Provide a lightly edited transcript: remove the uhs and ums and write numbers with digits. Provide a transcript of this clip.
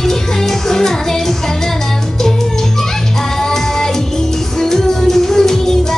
に早くなれるかななんて。愛するには。